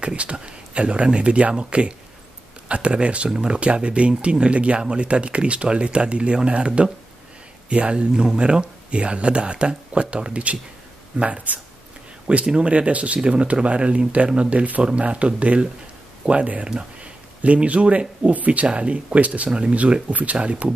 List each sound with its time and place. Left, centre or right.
0.0 s speech: right